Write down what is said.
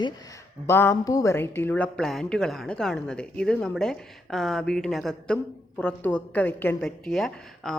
Bamboo വെറൈറ്റിയിലുള്ള പ്ലാന്റുകളാണ് കാണുന്നത്. ഇത് നമ്മുടെ വീടിനകത്തും പുറത്തുമൊക്കെ വെക്കാൻ പറ്റിയ.